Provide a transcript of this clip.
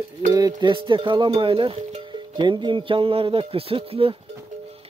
Destek alamaylar. Kendi imkanları da kısıtlı.